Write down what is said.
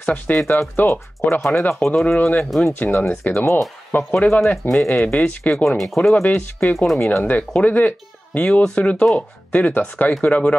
させていただくと、これは羽田ホノルルのね、運賃なんですけども、これがね、ベーシックエコノミー、これがベーシックエコノミーなんで、これで利用すると、デルタスカイクラブラ